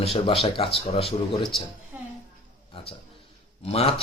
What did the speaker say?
মানুষের বাসায় কাজ করা শুরু করেছেন? হ্যাঁ। আচ্ছা, মা।